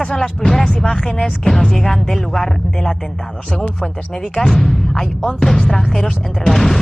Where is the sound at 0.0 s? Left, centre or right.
Centre.